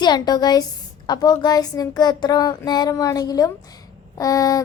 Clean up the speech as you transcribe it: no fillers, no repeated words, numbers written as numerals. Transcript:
കേട്ടോ ഗൈസ്. അപ്പോൾ ഗൈസ്, നിങ്ങൾക്ക് എത്ര നേരം വേണമെങ്കിലും.